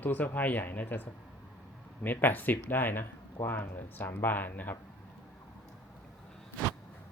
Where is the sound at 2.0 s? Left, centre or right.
Left.